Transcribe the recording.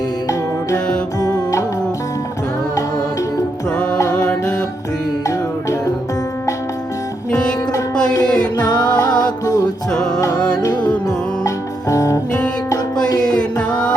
దేవుడవు, నాకు ప్రాణ ప్రియుడవు. నీ కృపయే నాకు చాలును, నీ కృపయే.